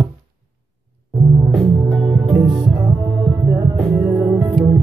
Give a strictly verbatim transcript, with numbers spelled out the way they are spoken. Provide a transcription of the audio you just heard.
It's all downhill from.